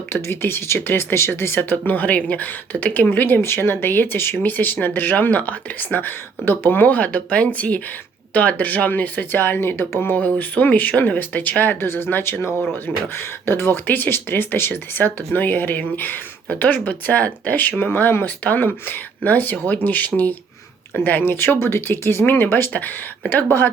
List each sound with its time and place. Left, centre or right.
0.1 s speech: left
1.7 s speech: left
10.2 s speech: left